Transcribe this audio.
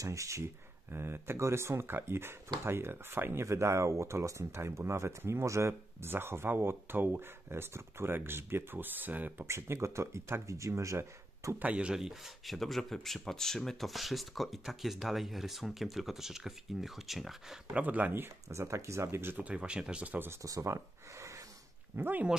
Części tego rysunka. I tutaj fajnie wydało to Lost in Time, bo nawet mimo, że zachowało tą strukturę grzbietu z poprzedniego, to i tak widzimy, że tutaj, jeżeli się dobrze przypatrzymy, to wszystko i tak jest dalej rysunkiem, tylko troszeczkę w innych odcieniach. Brawo dla nich za taki zabieg, że tutaj właśnie też został zastosowany. No i może